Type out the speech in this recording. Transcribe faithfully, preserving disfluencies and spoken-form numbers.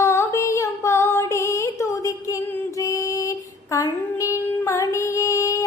காவியம் பாடி துதிக்கின்றேன். கண்ணின் மணியே.